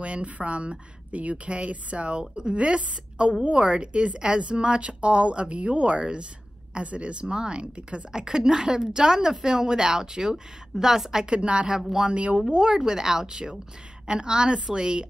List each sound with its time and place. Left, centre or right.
0.0 s a woman's voice: right; by 11.3 s centre
11.3 s a woman's voice: right
12.5 s a woman's voice: centre